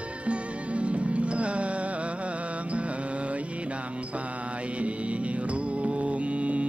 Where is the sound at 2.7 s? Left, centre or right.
Right.